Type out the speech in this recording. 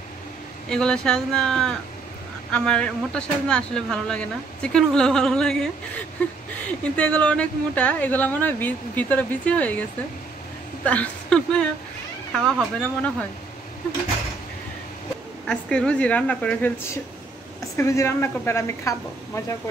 এগুলো সাজনা, আমার মোটা সাজনা আসলে ভালো লাগে না, চিকেনগুলো ভালো লাগে, কিন্তু এগুলো অনেক মোটা, এগুলো মনে হয় ভিতরে বিচি হয়ে গেছে, তার জন্য খাওয়া হবে না মনে হয়। আজকে রুজি রান্না করে ফেলছি, আজকে রুজি রান্না করবে আর আমি খাবো মজা করে।